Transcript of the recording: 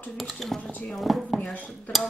Oczywiście możecie ją również drobno.